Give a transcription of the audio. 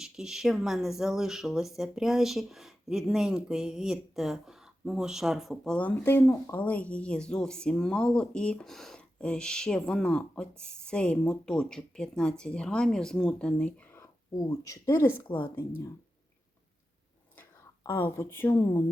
Ще в мене залишилося пряжі рідненької від мого шарфу палантину, але її зовсім мало. І ще вона, оцей моточок 15 грамів, змотаний у 4 складення, а в цьому